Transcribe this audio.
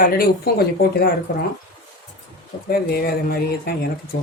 Already உப்பும் கொஞ்சம் போட்டு தான் இருக்கிறோம். இப்போ கூட வேகாத மாதிரியே தான் எனக்கு தோணும்.